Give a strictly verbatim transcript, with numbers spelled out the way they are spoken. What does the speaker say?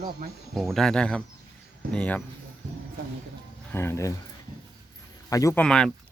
รอบไหม โอ้ได้ได้ครับ นี่ครับ ฝั่งนี้ก็ได้ อ่าเดิน อายุประมาณ